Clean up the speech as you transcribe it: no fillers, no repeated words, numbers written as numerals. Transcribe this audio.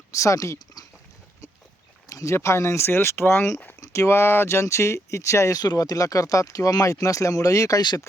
जे financial strong किंवा ज्यांची इच्छा आहे सुरुवातीला करतात किंवा माहीत नसल्यामुळेही काही शेतकरी.